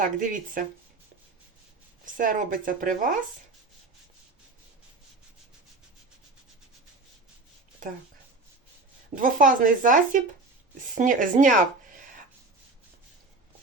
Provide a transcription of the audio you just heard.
Так, дивіться. Все робиться при вас. Так. Двофазний засіб зняв.